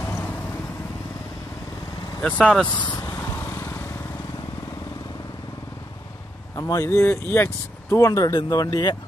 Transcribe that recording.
SRS நம்ம இது EX 200 இந்த வண்டி.